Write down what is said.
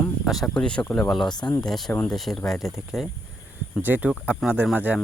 আশা করি সকলে ভালো আছেন। দেশ এবং দেশের বাইরে থেকে যেটুক আপনাদের মাঝে আমি।